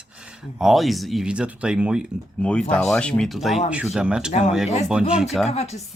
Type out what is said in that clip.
O, i widzę tutaj mój dałaś mi tutaj dałam ci, dałam. siódemeczkę mojego Byłam Bondzika. ciekawa, czy